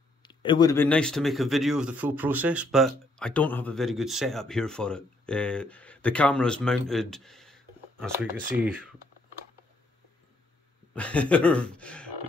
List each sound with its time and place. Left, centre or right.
0.2 s speech: centre
11.0 s speech: centre